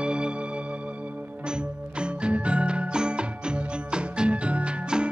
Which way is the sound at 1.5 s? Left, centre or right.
Right.